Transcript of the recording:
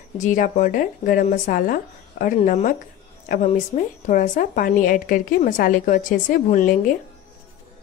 जीरा पाउडर, गरम मसाला और नमक। अब हम इसमें थोड़ा सा पानी ऐड करके मसाले को अच्छे से भून लेंगे।